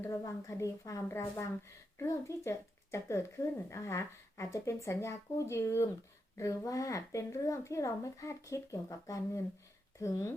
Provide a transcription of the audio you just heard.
ระวังคดีความระวังเรื่องที่จะเกิดขึ้นนะคะ อาจจะเป็นสัญญากู้ยืม หรือว่าเป็นเรื่องที่เราไม่คาดคิดเกี่ยวกับการเงินถึง